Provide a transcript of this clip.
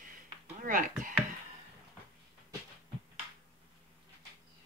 All right.